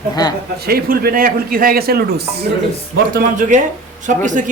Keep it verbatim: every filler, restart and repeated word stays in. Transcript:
হ্যাঁ। সেই ফুল পেন এখন কি হয়ে গেছে? লুডুস। বর্তমান যুগে সবকিছু কি।